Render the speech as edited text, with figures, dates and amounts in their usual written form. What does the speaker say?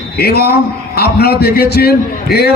এবং আপনারা দেখেছেন এর।